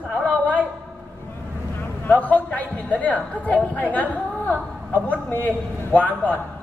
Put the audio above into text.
สาวเราไว้ เราเข้าใจผิดแล้วเนี่ย เข้าใจผิด ถ้าอย่างนั้น พ่อ อาวุธมีวางก่อน